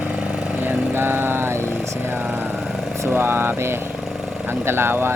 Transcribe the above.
Ayan guys, ayan. Suabe ang galawan.